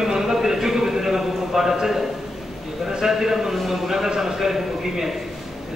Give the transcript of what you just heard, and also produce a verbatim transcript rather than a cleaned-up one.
Menganggap tidak cukup itu dengan pupuk padat saja. Ya, karena saya tidak menggunakan sama sekali pupuk kimia.